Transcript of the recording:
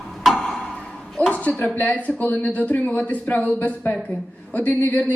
Ось що трапляється, коли не дотримуватись правил безпеки. Один невірний